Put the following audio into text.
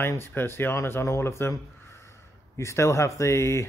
Persianas on all of them. You still have the